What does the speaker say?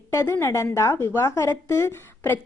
கெட்டது நடந்தா விவாகரத்து.